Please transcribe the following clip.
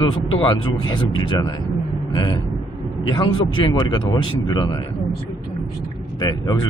속도가 안 줄고 계속 밀잖아요. 네. 이 항속 주행 거리가 더 훨씬 늘어나요. 여기서 유턴합시다. 네, 여기서.